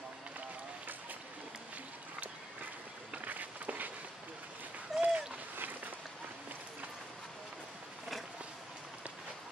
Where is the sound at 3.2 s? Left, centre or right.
Right.